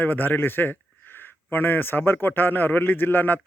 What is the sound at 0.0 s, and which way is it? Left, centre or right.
A man's voice, left.